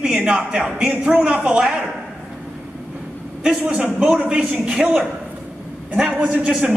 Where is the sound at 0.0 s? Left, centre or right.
Right.